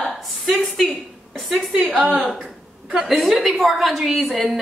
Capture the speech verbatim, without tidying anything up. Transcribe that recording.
sixty, sixty, uh, There's fifty-four countries and.